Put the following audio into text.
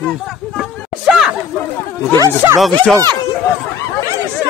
Look at this.